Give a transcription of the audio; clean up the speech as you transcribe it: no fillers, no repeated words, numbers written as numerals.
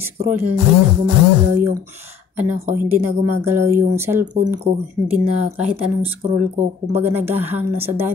Scroll, hindi na gumagalaw yung ano ko, hindi na gumagalaw yung cellphone ko, hindi na kahit anong scroll ko, kumbaga naghahang na sa dami.